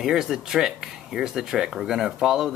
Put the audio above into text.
Here's the trick. Here's the trick. We're going to follow